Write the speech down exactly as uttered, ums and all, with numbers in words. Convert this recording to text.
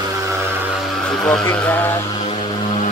Di fogging guys.